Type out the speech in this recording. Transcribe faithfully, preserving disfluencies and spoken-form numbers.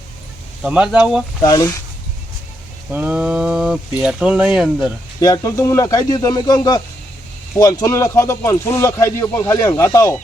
તમારે જવું? તાણી. પણ પેટ્રોલ નહીં અંદર. પેટ્રોલ તો હું નખાઈ દઉં. તમે કહો કે પાંચસોનું નખાવો તો પાંચસોનું નખાઈ દો, પણ ખાલી હંગાતા હો.